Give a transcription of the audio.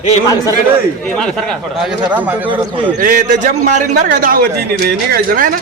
ए, ते जम्प मारीन बरं का दावतीने, ते निघायचं नाही ना.